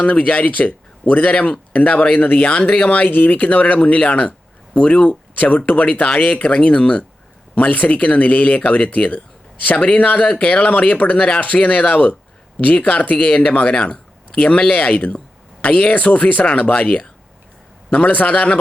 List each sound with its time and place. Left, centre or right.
0.0 s speech: left